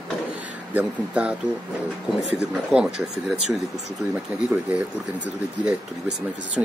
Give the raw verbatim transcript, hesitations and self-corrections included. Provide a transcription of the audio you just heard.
Abbiamo puntato eh, come Federunacoma, cioè Federazione dei Costruttori di Macchine Agricole, che è organizzatore diretto di questa manifestazione.